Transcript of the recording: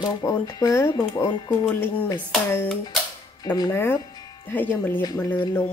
បងប្អូនធ្វើបងប្អូនគួរលីងម្សៅដំណើបហើយយកមកលាបមកលើនំ។